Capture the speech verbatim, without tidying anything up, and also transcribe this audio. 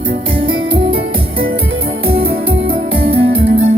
(no speech)